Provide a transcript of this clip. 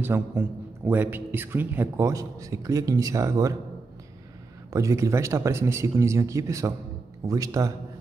Com o app Screen Record. Você clica em iniciar agora. Pode ver que ele vai estar aparecendo esse íconezinho aqui, pessoal. Eu vou estar